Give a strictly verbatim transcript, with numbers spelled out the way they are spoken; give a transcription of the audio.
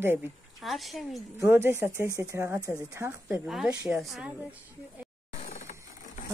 არ შემიდი. როდესაც ესეთ რაღაცაზე თანხმდები, უნდა შეასრულო.